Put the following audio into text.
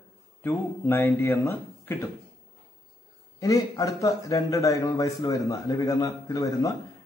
290 എന്ന് കിട്ടും. ഇനി അടുത്ത രണ്ട് ഡയഗണൽ വൈസിൽ വരുന്ന, അല്ലെങ്കിൽ വികരണത്തിൽ വരുന്ന